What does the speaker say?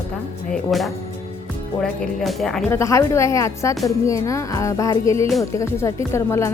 होता, म्हणजे वडा पोळ्या केलेल्या होत्या. आणि आता हा व्हिडिओ आहे आजचा. तर मी आहे ना बाहेर गेलेले होते कशासाठी, तर मला.